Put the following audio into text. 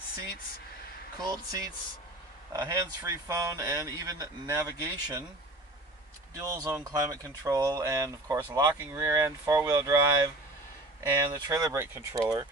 Seats, cooled seats, hands-free phone, and even navigation. Dual zone climate control, and of course locking rear end, four-wheel drive, and the trailer brake controller.